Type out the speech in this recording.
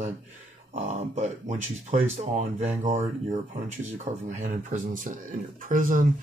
But when she's placed on Vanguard, your opponent chooses a card from the hand and presence in your prison.